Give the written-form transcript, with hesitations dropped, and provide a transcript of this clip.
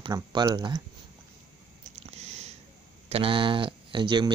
7ណា។ កាលណាយើង